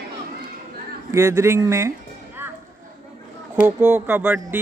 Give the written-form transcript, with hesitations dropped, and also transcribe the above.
Gathering में खो खो, कबड्डी।